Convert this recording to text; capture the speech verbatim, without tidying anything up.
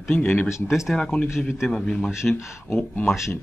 Ping يعني باش نتيستي la connectivité ما بين machine و machine.